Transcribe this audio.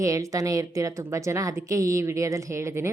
ಹೇಳ್ತಾನೆ ಇರ್ತೀರ ತುಂಬ ಜನ, ಅದಕ್ಕೆ ಈ ವಿಡಿಯೋದಲ್ಲಿ ಹೇಳಿದ್ದೀನಿ.